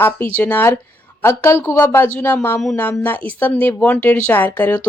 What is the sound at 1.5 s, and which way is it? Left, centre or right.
A woman's voice, left.